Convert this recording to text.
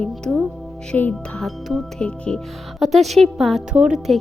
কিন্তু সেই ধাতু থেকে, অর্থাৎ সেই পাথর থেকে।